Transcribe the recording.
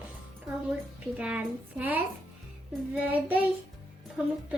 Pamuk Prenses ve de Pamuk.